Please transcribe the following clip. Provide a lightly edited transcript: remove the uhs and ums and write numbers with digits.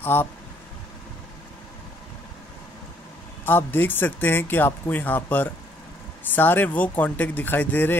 आप देख सकते हैं कि आपको यहाँ पर सारे वो कॉन्टैक्ट दिखाई दे रहे।